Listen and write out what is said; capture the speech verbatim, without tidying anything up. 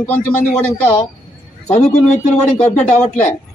ఇంకొంచెం మంది కూడా ఇంకా చదువుకున్న వ్యక్తులు కూడా ఇంకా అప్డేట్ అవ్వట్లే.